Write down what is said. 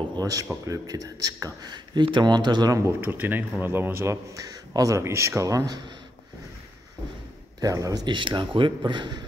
Шпаклёвка dan chiqqan. Elektr montajlar ham bo'lib turibdi, hurmatli obunachilar. Ozroq ish qolgan. Tayyorlab eshiklarni qo'yib bir.